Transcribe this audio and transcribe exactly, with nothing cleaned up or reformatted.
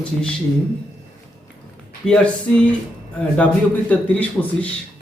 পঁচিশ in PRC WP তেত্রিশ পঁচিশ।